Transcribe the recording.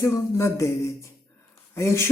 На 9. А якщо